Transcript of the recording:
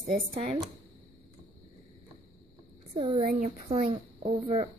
This time. So then you're pulling over